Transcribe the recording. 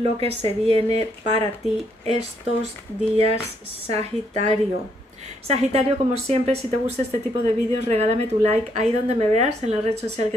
Lo que se viene para ti estos días, Sagitario. Sagitario, como siempre, si te gusta este tipo de vídeos, regálame tu like ahí donde me veas, en la red social que